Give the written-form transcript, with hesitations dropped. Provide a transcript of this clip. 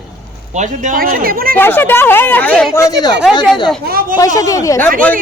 পয়সা দেওয়া হয়ে গেছে। পয়সা দেওয়া হয়ে গেছে। এই যে, পয়সা দিয়ে দিয়েছে।